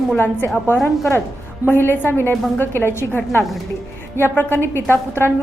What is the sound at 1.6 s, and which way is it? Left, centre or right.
A woman's voice, left.